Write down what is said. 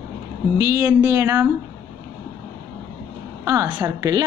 B എന്ത് ചെയ്യണം? സർക്കിളിൽ.